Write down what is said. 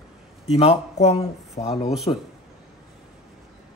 羽毛光滑柔顺。